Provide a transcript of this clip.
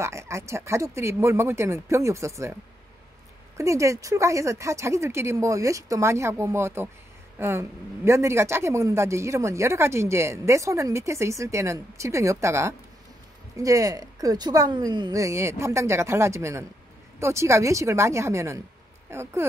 가족들이 뭘 먹을 때는 병이 없었어요. 근데 이제 출가해서 다 자기들끼리 뭐 외식도 많이 하고 뭐 또 며느리가 짜게 먹는다 이제 이러면 여러 가지 이제 내 손은 밑에서 있을 때는 질병이 없다가 이제 그 주방의 담당자가 달라지면은 또 지가 외식을 많이 하면은 그.